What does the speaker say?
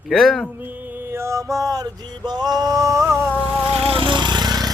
তুমি আমার জীবন।